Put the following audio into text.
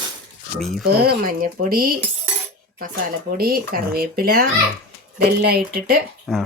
Beef, ഉപ്പ്, മഞ്ഞപ്പൊടി, മസാലപ്പൊടി, കറിവേപ്പില ഇതെല്ലാം ഇട്ടിട്ട്.